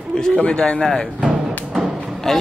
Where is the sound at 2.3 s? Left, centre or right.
Centre.